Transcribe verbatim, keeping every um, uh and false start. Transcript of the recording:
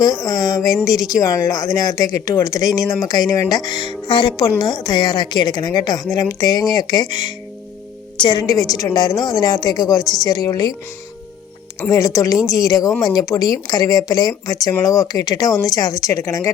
വെന്തിരിക്കുവാണല്ലോ, അതിനകത്തേക്ക് ഇട്ട് കൊടുത്തിട്ട് ഇനി നമുക്കതിന് വേണ്ട അരപ്പൊന്ന് തയ്യാറാക്കി എടുക്കണം കേട്ടോ. അന്നേരം തേങ്ങയൊക്കെ ചിരണ്ടി വെച്ചിട്ടുണ്ടായിരുന്നു. അതിനകത്തേക്ക് കുറച്ച് ചെറിയുള്ളി, വെളുത്തുള്ളിയും ജീരകവും മഞ്ഞൾപ്പൊടിയും കറിവേപ്പിലയും പച്ചമുളകും ഒക്കെ ഇട്ടിട്ട് ഒന്ന് ചതച്ചെടുക്കണം കേട്ടോ.